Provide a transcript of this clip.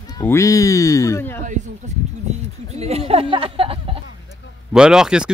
Oui. Ils ont presque tout dit, toutes les. Bon alors, qu'est-ce que